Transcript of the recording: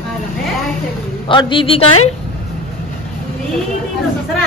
और दीदी कहाँ है?